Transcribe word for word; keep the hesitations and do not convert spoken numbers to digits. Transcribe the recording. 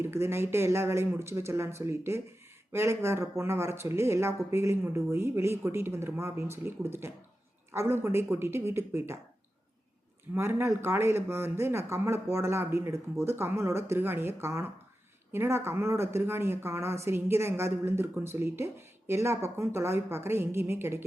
இருக்குது, நைட்டே எல்லா வேலையும் முடிச்சு வச்சிடலான்னு சொல்லிட்டு வேலைக்கு வர்ற பொண்ணை வர சொல்லி எல்லா குப்பைகளையும் கொண்டு போய் வெளியே கொட்டிட்டு வந்துருமா அப்படின்னு சொல்லி கொடுத்துட்டேன். அவளும் கொண்டு போய் கொட்டிட்டு வீட்டுக்கு போயிட்டா. மறுநாள் காலையில் வந்து நான் கம்மலை போடலாம் அப்படின்னு எடுக்கும்போது கம்மலோட திருகாணியை காணோம். என்னடா கம்மலோட திருகாணியை காணோம், சரி இங்கே தான் எங்காவது விழுந்திருக்குன்னு சொல்லிட்டு எல்லா பக்கமும் தொலாவி பார்க்குறேன், எங்கேயுமே கிடைக்கல.